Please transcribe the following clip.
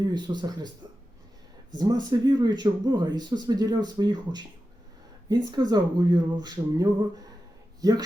Ісуса Христа. З маси віруючих в Бога Ісус виділяв своїх учнів. Він сказав, увірувавши в нього,